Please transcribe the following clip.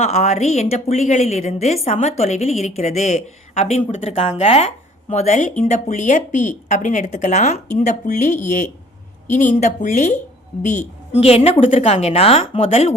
6 என்ற புள்ளிகளிலிருந்து சம தொலைவில் இருக்கிறது அப்படின்னு கொடுத்துருக்காங்க. முதல் இந்த புள்ளியை P அப்படின்னு எடுத்துக்கலாம். இந்த புள்ளி A, இனி இந்த புள்ளி B. இங்கே என்ன கொடுத்துருக்காங்கன்னா முதல்